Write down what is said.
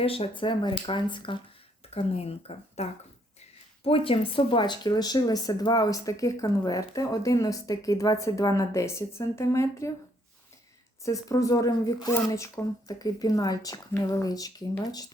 А це американська тканинка. Так. Потім собачки лишилося два ось таких конверти. Один ось такий 22 на 10 см. Це з прозорим віконечком, такий пінальчик невеличкий, бачите?